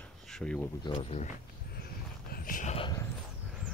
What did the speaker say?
Show you what we got here.